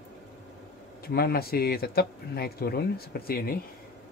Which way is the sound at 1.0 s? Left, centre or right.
Left.